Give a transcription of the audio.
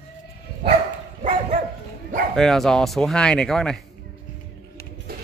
Đây là giò số 2 này các bác này.